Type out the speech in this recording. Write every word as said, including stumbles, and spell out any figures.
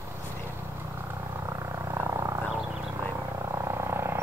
Sì. Bella, bella.